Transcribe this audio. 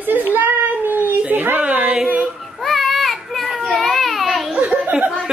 This is Lani. Say hi. What? No way.